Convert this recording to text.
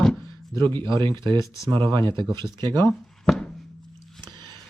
Drugi o-ring to jest smarowanie tego wszystkiego.